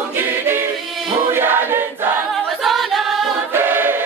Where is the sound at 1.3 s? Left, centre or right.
Right.